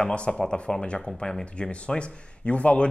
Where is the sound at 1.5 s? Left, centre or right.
Left.